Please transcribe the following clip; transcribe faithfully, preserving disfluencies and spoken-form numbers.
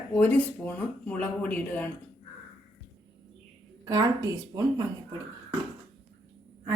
ഒരു സ്പൂണ് മുളക് പൊടി ഇടുകയാണ്. കാൽ ടീസ്പൂൺ മഞ്ഞൾപ്പൊടി.